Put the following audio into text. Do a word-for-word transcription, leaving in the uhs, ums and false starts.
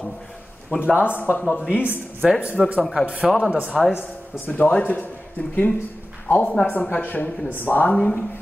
Und last but not least, Selbstwirksamkeit fördern, das heißt, das bedeutet, dem Kind Aufmerksamkeit schenken, es wahrnehmen.